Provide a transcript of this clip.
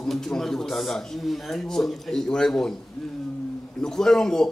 Umutima mu buryo butangaje. Narabibonye pe. Urabibonye. Ni ukuvuga rero ngo.